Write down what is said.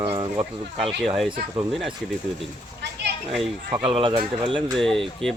গতকালকে হয়েছে প্রথম দিন, আজকে দ্বিতীয় দিন। এই সকালবেলা জানতে পারলাম যে কে।